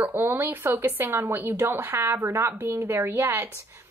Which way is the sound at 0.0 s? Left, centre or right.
Right.